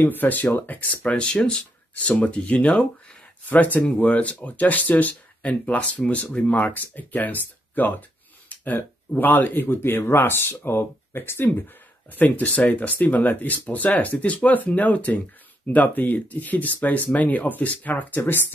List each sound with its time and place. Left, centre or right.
0.0 s speech: left
1.1 s speech: centre; by 11.5 s left
11.5 s speech: left